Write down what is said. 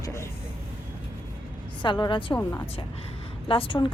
সালোয়ার আছে, ওড়না আছে। Last one.